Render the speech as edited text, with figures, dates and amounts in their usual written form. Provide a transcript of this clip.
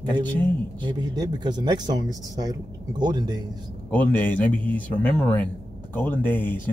Gotta change. Maybe he did, because the next song is titled Golden Days. Golden Days. Maybe he's remembering the golden days.